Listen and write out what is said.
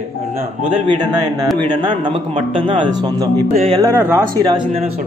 அதுதான் முதல் வீடுன்னா என்ன? வீடுன்னா நமக்கு மட்டும்தான் அது சொந்தம். இப்போ எல்லாரும் ராசி ராசின்னு தானே சொல்றாங்க.